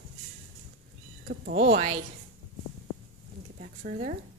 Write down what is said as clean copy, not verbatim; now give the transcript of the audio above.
Good boy. Get back further.